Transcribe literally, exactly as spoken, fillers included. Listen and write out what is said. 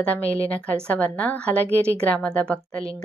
ಮೇಲಿನ ಕಳಸವನ್ನ ಹಲಗೇರಿ ಗ್ರಾಮದ ಭಕ್ತ ಲಿಂಗ.